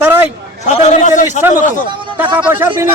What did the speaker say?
তারাই তাদের নিজের ইচ্ছা মতো টাকা পয়সার বিনিময়ে।